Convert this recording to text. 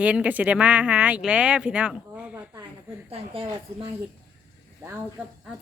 เห็นก็สิได้มาหาอีกแล้วพี่น้อง เพราะว่าตายนะเพิ่นตั้งใจว่าสิมาเฮ็ด เอากับเอา